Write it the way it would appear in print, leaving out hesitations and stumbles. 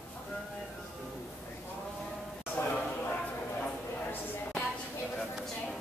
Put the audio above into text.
Happy favorite birthday.